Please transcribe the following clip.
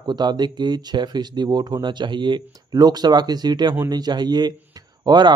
बता दें कि 6% वोट होना चाहिए, लोकसभा की सीटें होनी चाहिए और।